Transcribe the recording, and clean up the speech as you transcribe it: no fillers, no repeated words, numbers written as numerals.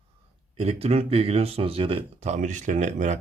Elektronikle ilgileniyorsunuz ya da tamir işlerine merak